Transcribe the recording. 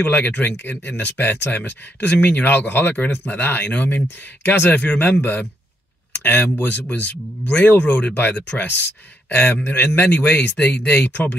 People like a drink in their spare time. It doesn't mean you're an alcoholic or anything like that, you know what I mean? Gazza, if you remember, was railroaded by the press. In many ways, they probably